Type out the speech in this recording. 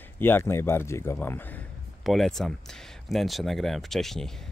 Jak najbardziej go Wam polecam. Wnętrze nagrałem wcześniej.